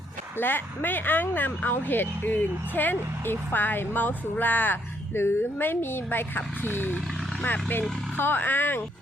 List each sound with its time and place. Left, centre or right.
0.3 s speech: left